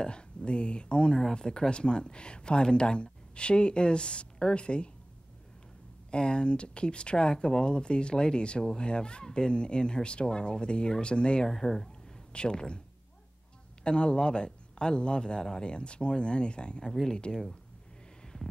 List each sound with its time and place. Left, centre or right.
0.0 s speech: left
6.0 s speech: left
11.5 s speech: centre
12.3 s speech: left
13.8 s speech: left